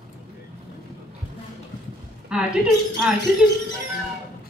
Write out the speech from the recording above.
Ah, tutu, ah, tutu.